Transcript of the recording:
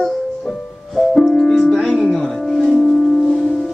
He's banging on it.